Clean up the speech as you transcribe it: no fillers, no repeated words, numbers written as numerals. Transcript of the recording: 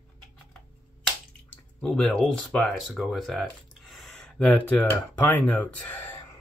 A little bit of Old Spice to go with that. That pine note.